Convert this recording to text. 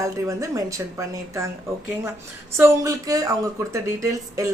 Salary வந்து mention பண்ணியிருக்காங்க. ஓகேங்களா? ஸோ உங்களுக்கு அவங்க கொடுத்த டீட்டெயில்ஸ்.